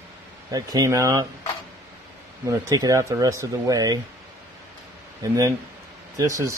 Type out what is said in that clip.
That came out. I'm going to take it out the rest of the way. And then this is